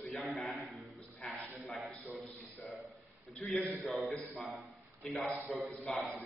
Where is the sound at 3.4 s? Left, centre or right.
Left.